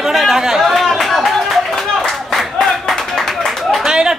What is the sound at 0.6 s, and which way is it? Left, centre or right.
Clapping, centre.